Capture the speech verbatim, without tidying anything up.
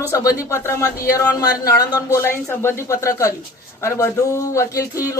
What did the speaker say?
સંબંધી પત્રમાં દિયરોન, મારી નણંદોને બોલાવીને સંબંધી પત્ર કર્યું અને બધું વકીલથી.